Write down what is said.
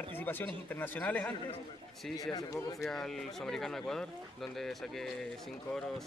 ¿Participaciones internacionales antes? Sí, hace poco fui al Sudamericano de Ecuador, donde saqué 5 oros,